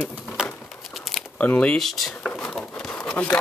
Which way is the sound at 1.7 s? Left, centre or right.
Centre.